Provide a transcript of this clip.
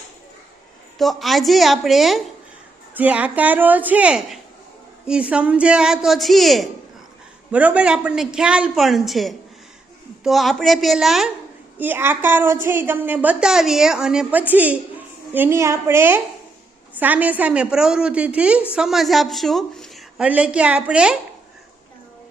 તો આજે આપણે જે આકારો છે એ સમજ્યા તો છીએ, બરોબર? આપણને ખ્યાલ પણ છે. તો આપણે પહેલાં એ આકારો છે એ તમને બતાવીએ અને પછી એની આપણે સામે સામે પ્રવૃત્તિથી સમજ આપશું. એટલે કે આપણે.